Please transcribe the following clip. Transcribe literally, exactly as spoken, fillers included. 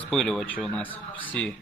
Розпилювачі у нас всі.